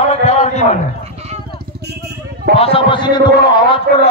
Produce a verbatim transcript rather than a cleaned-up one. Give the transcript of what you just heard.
খেলার কি মানে? পাশাপাশি কিন্তু কোনো আওয়াজ করলে।